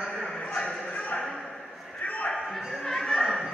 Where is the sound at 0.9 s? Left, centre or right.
Left.